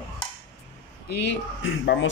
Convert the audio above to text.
Y vamos.